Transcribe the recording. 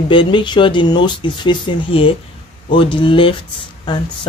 Bed, make sure the nose is facing here or the left hand side.